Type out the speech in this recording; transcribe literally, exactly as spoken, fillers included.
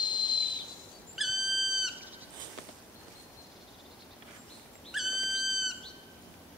(no speech)